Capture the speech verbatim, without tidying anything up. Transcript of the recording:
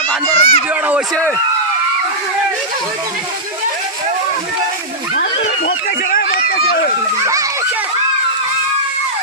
বান্দরের ভিডিওটা হয়েছে।